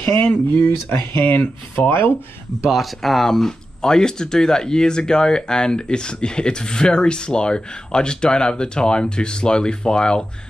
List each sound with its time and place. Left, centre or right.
0.3 s speech: left
0.7 s speech: left
1.2 s speech: left
1.9 s speech: left
2.7 s speech: centre